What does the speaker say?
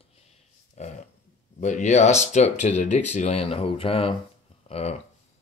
But yeah, I stuck to the Dixieland the whole time.